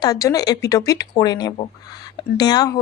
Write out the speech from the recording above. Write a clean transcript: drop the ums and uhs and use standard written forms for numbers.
তার জন্য এপিট ওপিট করে নেব। নেওয়া।